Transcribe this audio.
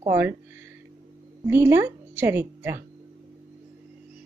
Called Leela Charitra.